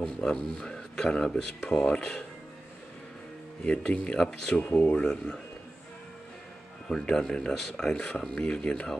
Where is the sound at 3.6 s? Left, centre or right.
Centre.